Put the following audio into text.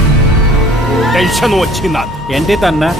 Tension వచ్చినది. ఏంటి తన్నా?